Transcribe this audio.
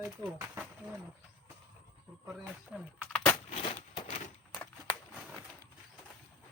Ito. Ayan o. Puro parehas yan.